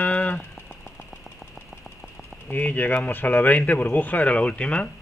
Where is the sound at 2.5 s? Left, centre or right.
Left.